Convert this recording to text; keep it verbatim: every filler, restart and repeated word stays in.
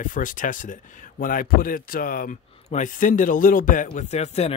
I first tested it. When I put it, um, when I thinned it a little bit with their thinner,